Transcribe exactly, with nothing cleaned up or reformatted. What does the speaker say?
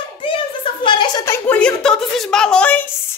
Deus, essa floresta tá engolindo todos os balões.